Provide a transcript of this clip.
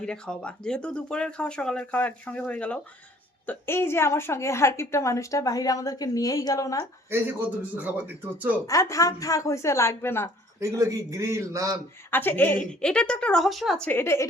খাওয়াবা, যেহেতু দুপুরের খাওয়া সকালের খাওয়া একসঙ্গে হয়ে গেল। তো এই যে আমার সঙ্গে হারকিপটা মানুষটা বাহিরে আমাদেরকে নিয়েই গেল না। এই যে কত কিছু খাবার দেখতে পাচ্ছ। আর থাক থাক, হয়েছে, লাগবে না। এগুলো কি গ্রিল নান? আচ্ছা, এটা তো একটা রহস্য আছে। এটা।